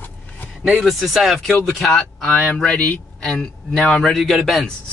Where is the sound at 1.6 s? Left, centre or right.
Centre.